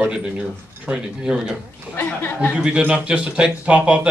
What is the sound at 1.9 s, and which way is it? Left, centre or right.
Speech, left.